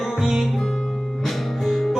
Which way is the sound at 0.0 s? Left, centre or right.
Centre.